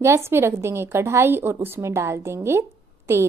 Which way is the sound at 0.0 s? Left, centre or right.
Right.